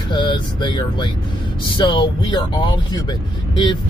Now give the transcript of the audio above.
Because they are late. So we are all human. If